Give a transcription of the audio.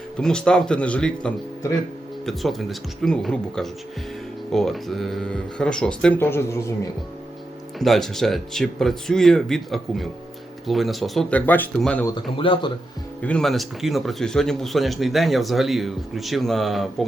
Тому ставте, не жалійте, там 3 500 він десь коштує, ну, грубо кажучи. От, хорошо, з тим теж зрозуміло. Далі ще, чи працює від акумів тепловий насос? От, як бачите, в мене от акумулятори, і він у мене спокійно працює. Сьогодні був сонячний день, я взагалі включив на повну.